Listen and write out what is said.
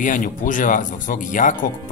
Puževa zbog svog jakog.